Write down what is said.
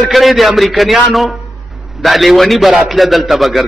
کړی د امریکنیانو دا لیونی براتله دلته به.